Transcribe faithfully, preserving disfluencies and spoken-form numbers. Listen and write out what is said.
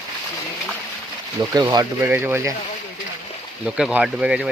লোকের ঘর ডুবে গেছে বলছে, লোকের ঘর ডুবে গেছে।